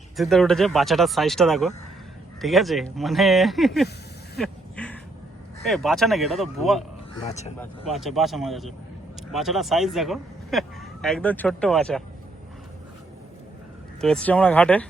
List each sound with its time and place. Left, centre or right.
0.2 s speech: centre
4.4 s a sound: centre
5.6 s speech: centre
7.2 s speech: centre
7.6 s speech: centre
14.0 s speech: centre